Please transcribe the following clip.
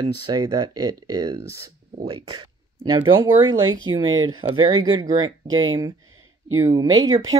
And say that it is Lake. Now, don't worry, Lake, you made a very good game. You made your parents.